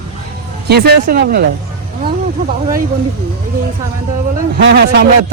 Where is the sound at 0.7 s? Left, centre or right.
Right.